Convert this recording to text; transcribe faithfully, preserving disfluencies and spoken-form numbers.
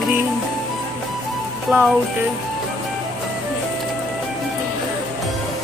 Green cloud.